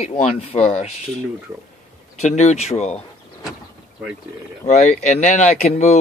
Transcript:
One first. To neutral. To neutral. Right there, yeah. Right, and then I can move.